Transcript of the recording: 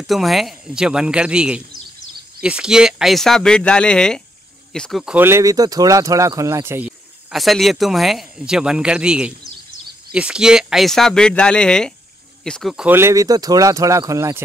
तुम है जो बंद कर दी गई। इसकी ऐसा बेड डाले है, इसको खोले भी तो थोड़ा थोड़ा खोलना चाहिए। असल ये तुम है जो बंद कर दी गई। इसकी ऐसा बेड डाले है, इसको खोले भी तो थोड़ा थोड़ा खोलना चाहिए।